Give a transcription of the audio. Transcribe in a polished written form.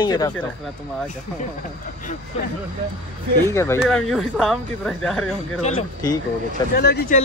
रखना, तुम आ जाओ। ठीक है भाई, फिर हम यूं शाम की तरह जा रहे होंगे। चलो ठीक हो गया, चलो। चलो जी।